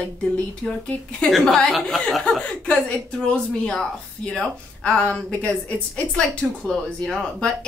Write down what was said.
Like delete your kick in my, because it throws me off, you know, because it's like too close, you know. But